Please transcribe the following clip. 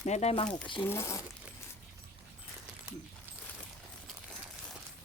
แม่ได้มา6ชิ้นนะคะ